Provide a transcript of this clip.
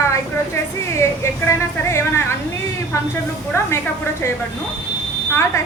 ఇక్కడ వచ్చేసి ఎక్కడైనా సరే ఏమైనా అన్ని ఫంక్షన్లకు కూడా మేకప్ కూడా చేయబడును. ఆల్.